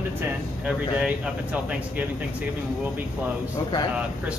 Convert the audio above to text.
To 10 every day up until Thanksgiving. Thanksgiving will be closed. Okay. Christmas.